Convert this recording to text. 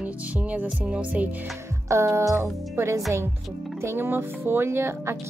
Bonitinhas, assim, não sei. Por exemplo, tem uma folha aqui.